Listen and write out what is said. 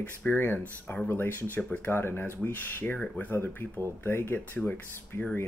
Experience our relationship with God, and as we share it with other people, they get to experience.